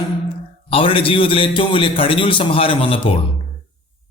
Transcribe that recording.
അവരുടെ ജീവിതത്തിൽ ഏറ്റവും വലിയ കടിഞ്ഞൂൽ സംഹാരം വന്നപ്പോൾ.